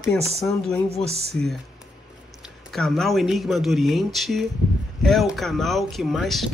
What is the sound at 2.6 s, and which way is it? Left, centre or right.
Speech, centre.